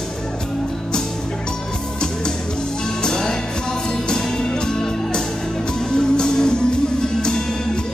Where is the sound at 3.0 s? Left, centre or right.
Centre.